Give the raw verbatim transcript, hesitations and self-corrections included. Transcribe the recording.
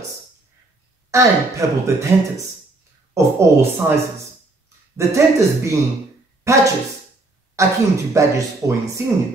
And purple detentus of all sizes. Detentus being patches akin to badges or insignia.